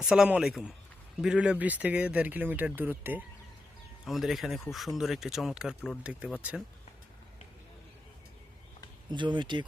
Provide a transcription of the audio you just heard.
আসসালামু আলাইকুম। বিরুলিয়া ব্রিজ থেকে 1.5 কিলোমিটার দূরত্বে আমাদের এখানে খুব সুন্দর একটি চমৎকার প্লট দেখতে পাচ্ছেন। জমিটি